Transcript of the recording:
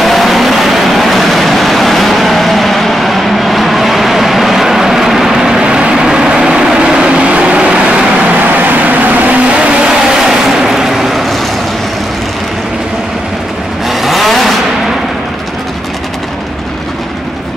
(no speech)